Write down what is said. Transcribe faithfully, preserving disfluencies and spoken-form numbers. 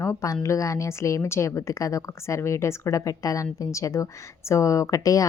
పనులు కానీ అసలు ఏమి చేయబుద్ధి కాదు. ఒక్కొక్కసారి వీడియోస్ కూడా పెట్టాలనిపించదు. సో ఒకటే.